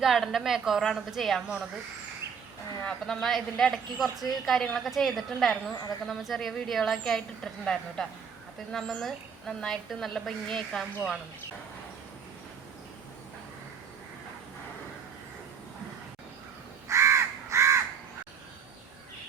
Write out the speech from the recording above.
ഗാർഡന്റെ make ഓവറാണ് ഇപ്പോൾ ചെയ്യാൻ പോണത്. അപ്പോൾ നമ്മൾ ഇതിന്റെ ഇടയ്ക്ക് കുറച്ച് കാര്യങ്ങളൊക്കെ ചെയ്തിട്ടുണ്ടായിരുന്നു. അതൊക്കെ നമ്മൾ ചെറിയ വീഡിയോകളൊക്കെ ആയിട്ട് ഇട്ടിട്ടുണ്ടായിരുന്നു കേട്ടോ. അപ്പോൾ ഇത് നമ്മൊന്ന് നന്നായിട്ട് നല്ല ഭംഗിയാക്കാൻ പോവാണ്.